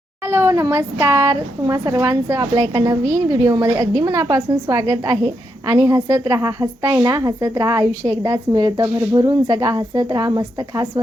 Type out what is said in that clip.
Hello, नमस्कार, तुम्हा सर्वांचं आपल्या एका नवीन व्हिडिओमध्ये अगदी मनापासून स्वागत आहे. आणि हसत राहा, हसताय ना, हसत राहा, आयुष्य एकदाच मिळतं, भरभरून जगा, हसत राहा, मस्त खास.